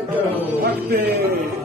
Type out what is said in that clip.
Akpe.